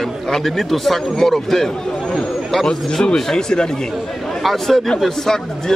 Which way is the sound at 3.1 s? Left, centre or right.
Centre.